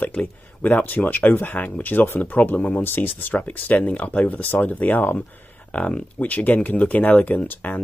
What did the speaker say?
Without too much overhang, which is often a problem when one sees the strap extending up over the side of the arm, which again can look inelegant and